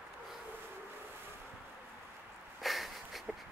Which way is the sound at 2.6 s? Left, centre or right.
Centre.